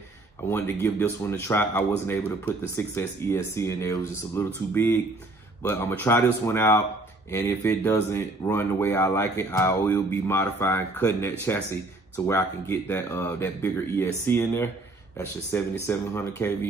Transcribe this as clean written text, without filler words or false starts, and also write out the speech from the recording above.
I wanted to give this one a try. I wasn't able to put the 6S ESC in there. It was just a little too big. But I'm gonna try this one out. And if it doesn't run the way I like it, I will be modifying, cutting that chassis to where I can get that bigger ESC in there. That's your 7700 kV.